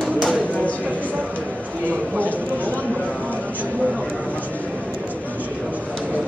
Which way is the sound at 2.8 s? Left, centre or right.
Left.